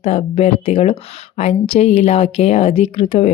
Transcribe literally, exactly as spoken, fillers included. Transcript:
ಅಭ್ಯರ್ಥಿಗಳು ಅಂಚೆ ಇಲಾಖೆಯ ಅಧಿಕೃತ.